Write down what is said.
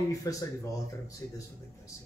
Die vis uit die water en sê dis wat ek nou sien.